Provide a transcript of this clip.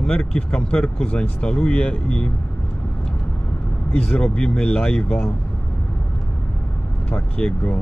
Kamerki w kamperku zainstaluję i zrobimy live'a takiego.